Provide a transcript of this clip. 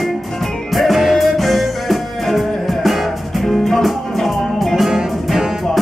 Hey, baby, come on home.